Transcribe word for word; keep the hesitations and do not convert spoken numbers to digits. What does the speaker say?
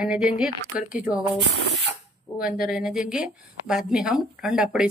रहने देंगे, कुकर की जो हवा होती है वो अंदर रहने देंगे। बाद में हम ठंडा पड़े।